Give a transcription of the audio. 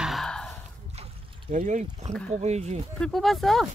야, 여기 풀 뽑아야지. 풀 뽑았어.